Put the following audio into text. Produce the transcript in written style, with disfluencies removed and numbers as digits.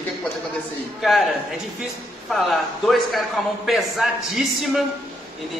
O que que pode acontecer aí? Cara, é difícil falar. Dois caras com a mão pesadíssima, entendeu?